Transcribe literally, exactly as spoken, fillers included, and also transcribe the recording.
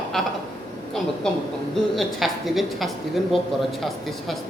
Kam kam kam du chasti gen chasti gen bokora chasti chasti.